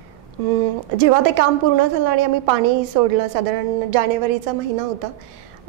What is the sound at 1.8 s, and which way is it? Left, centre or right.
A woman's voice, right.